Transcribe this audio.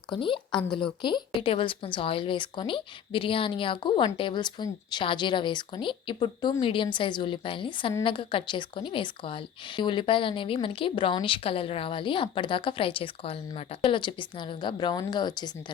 అందులోకి 3 table spoons oil వేసుకొని, బిర్యానీ ఆకు 1 టేబుల్ స్పూన్ షాజీరా వేసుకొని, ఇప్పుడు 2 మీడియం సైజ్ ఉల్లిపాయలని సన్నగా కట్ చేసుకొని వేసుకోవాలి. ఈ ఉల్లిపాయలు అనేవి మనకి బ్రౌనిష్ కలర్ రావాలి, అప్పటిదాకా ఫ్రై చేసుకోవాలన్నమాట. ఇలా చూపిస్తున్నారుగా బ్రౌన్గా వచ్చేసిన.